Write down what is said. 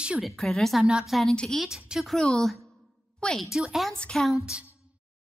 Shoot at critters I'm not planning to eat. Too cruel. Wait, do ants count?